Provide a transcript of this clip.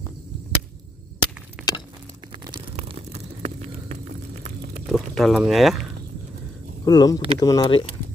Tuh dalamnya ya, belum begitu menarik.